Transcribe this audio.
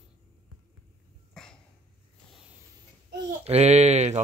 Ê.